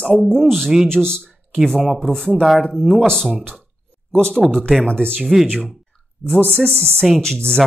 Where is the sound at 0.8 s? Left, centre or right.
Centre.